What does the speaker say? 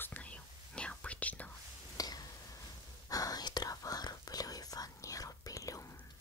Узнаю необычного. И трава рублю, и фанеру пилю.